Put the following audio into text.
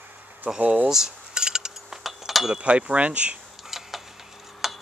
The holes with a pipe wrench.